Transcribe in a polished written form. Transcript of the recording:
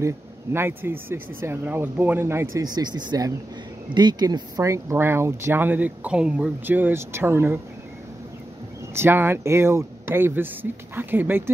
1967. I was born in 1967. Deacon Frank Brown, Jonathan Comer, Judge Turner, John L. Davis. I can't make this.